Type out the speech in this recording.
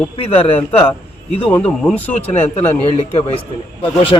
ಒಪ್ಪಿದ್ದಾರೆ ಅಂತ ಇದು ಒಂದು ಮುನ್ಸೂಚನೆ ಅಂತ ನಾನು ಹೇಳಲಿಕ್ಕೆ ಬಯಸ್ತೀನಿ. ಘೋಷಣೆ.